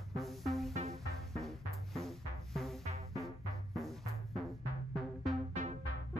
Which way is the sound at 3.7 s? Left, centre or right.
Centre.